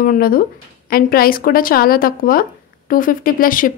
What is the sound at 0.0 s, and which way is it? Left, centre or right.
A woman's voice, left.